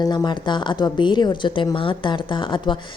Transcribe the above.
ಮಾಡ್ತಾ ಅಥವಾ ಬೇರೆಯವ್ರ ಜೊತೆ ಮಾತಾಡ್ತಾ ಅಥವಾ.